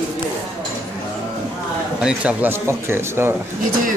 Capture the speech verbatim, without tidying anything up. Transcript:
I need to have less pockets, don't I? You do.